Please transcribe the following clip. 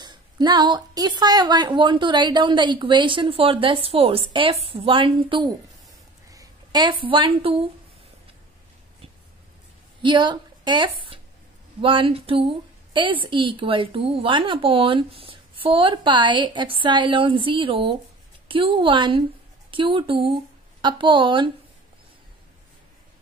Now if I want to write down the equation for this force F12, here F12 is equal to 1 upon 4 pi epsilon 0 Q1 Q2 upon